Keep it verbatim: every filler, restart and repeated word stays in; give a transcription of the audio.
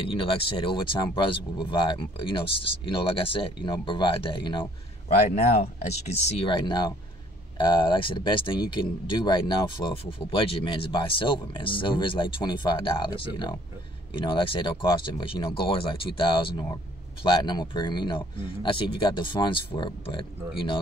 You know, like I said, over time, brothers will provide, you know, you know, like I said, you know, provide that, you know. Right now, as you can see right now, uh, like I said, the best thing you can do right now for, for, for budget, man, is buy silver, man. Mm-hmm. Silver is like twenty-five dollars, you know. Yep, yep, yep, yep. You know, like I said, don't cost it much. You know, gold is like two thousand or platinum or premium, you know. Mm-hmm. I see if you got the funds for it, but, Right. you know,